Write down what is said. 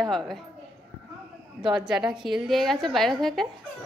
হবে। দরজাটা খিল দিয়ে গেছে বাইরে থেকে।